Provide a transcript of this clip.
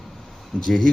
जेही.